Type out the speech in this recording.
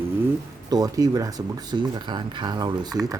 ตัวที่เวลาสมมติซื้อจากร้านค้าเราหรือซื้อจาก